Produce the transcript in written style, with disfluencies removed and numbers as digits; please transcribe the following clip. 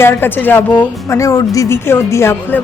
দিয়ার কাছে যাব, মানে ওর দিদিকে ও দিয়া বলে।